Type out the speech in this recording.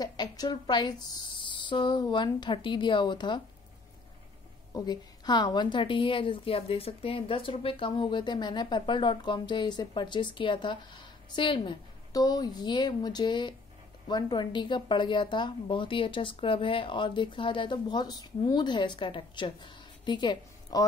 Actual price 130 दिया हुआ था। ओके, हाँ 130 ही है, जिसकी आप देख सकते हैं 10 रुपये कम हो गए थे। मैंने purplle.com से इसे परचेज किया था सेल में, तो ये मुझे 120 का पड़ गया था। बहुत ही अच्छा स्क्रब है और देखा जाए तो बहुत स्मूथ है इसका टेक्सचर, ठीक है। और